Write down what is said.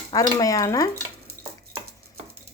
அருமையான.